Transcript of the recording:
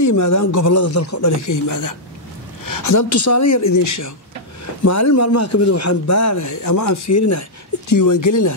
Yimaadaan gobolada dalka o dhan ay ka yimaadaan. Haddaan tusaale yar idiin sheego, maalin maalmaha kamida waxaan baarahay ama aan fiirinahay, diiwaangelinahay.